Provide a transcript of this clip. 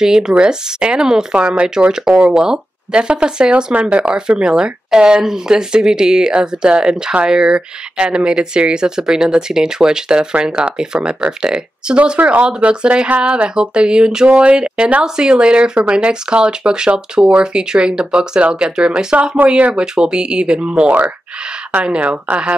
Jean Rhys, Animal Farm by George Orwell, Death of a Salesman by Arthur Miller, and this DVD of the entire animated series of Sabrina the Teenage Witch that a friend got me for my birthday. So those were all the books that I have. I hope that you enjoyed, and I'll see you later for my next college bookshelf tour featuring the books that I'll get during my sophomore year, which will be even more. I know, I have